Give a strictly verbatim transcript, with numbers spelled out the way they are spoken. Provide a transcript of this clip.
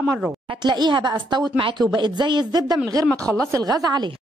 مرات. هتلاقيها بقى استوت معاكي وبقت زي الزبدة من غير ما تخلصي الغاز عليها.